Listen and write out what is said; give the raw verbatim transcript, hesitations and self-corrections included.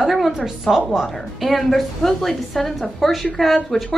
Other ones are saltwater. And they're supposedly descendants of horseshoe crabs, which